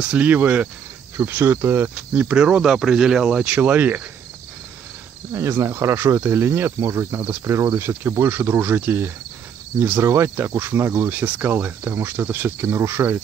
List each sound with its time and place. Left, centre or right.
0.1 s cricket: right
1.1 s speech: right
2.1 s speech: centre
3.4 s cricket: right
5.3 s speech: right
8.2 s speech: right
12.6 s speech: right